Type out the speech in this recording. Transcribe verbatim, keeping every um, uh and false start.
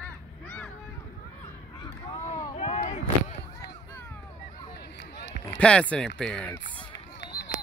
Pass interference.